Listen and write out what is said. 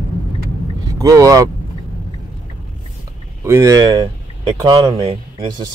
Grow up in the economy, in the